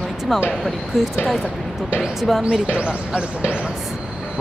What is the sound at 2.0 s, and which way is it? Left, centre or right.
Speech, centre.